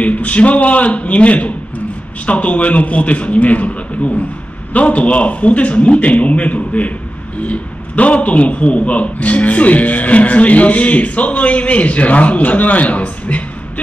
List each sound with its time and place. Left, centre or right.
0.0 s a man's voice: left